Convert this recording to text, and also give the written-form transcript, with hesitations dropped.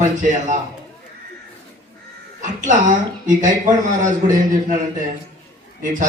పని చేయాలా. అట్లా ఈ గైక్వాడ్ మహారాజు కూడా ఏం చెప్పినాడంటే, నీ